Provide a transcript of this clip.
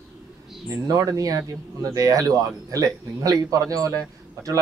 നിന്നോട് നീ ആദ്യം ഒന്ന് ദയാലു ആകും അല്ലേ? നിങ്ങൾ ഈ പറഞ്ഞ പോലെ മറ്റുള്ള